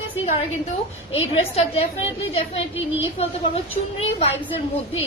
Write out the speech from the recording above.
তারা কিন্তু এই ড্রেসটা ডেফিনেটলি ডেফিনেটলি নিয়ে ফেলতে পারবো চুনরি ভাইবস এর মধ্যে।